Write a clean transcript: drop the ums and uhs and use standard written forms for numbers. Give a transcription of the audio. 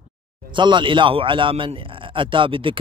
صلى الإله على من أتى بذكر.